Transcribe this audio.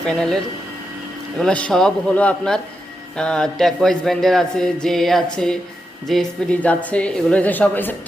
প্যানেলের এগুলো সব হলো আপনার ট্যাকওয়াইজ ব্র্যান্ডের আছে, জে আছে, জে এসপিডি যাচ্ছে, এগুলো যে সব।